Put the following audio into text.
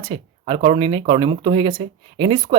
আছে, আর করণী নেই, করণী মুক্ত হয়ে গেছে। এখানে স্কোয়ার।